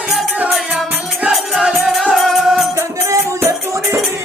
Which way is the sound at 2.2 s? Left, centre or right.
Centre.